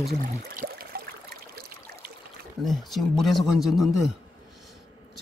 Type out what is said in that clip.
네, 지금 물에서 건졌는데.